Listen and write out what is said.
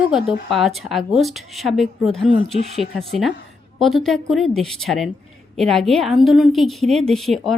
গত ৫ আগস্ট সাবেক প্রধানমন্ত্রী শেখ হাসিনা পদত্যাগ করে দেশ ছাড়েন। এর আগে আন্দোলনকে ঘিরে দেশে।